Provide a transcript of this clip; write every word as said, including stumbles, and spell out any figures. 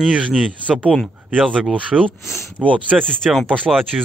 Нижний сапун я заглушил. Вот, вся система пошла через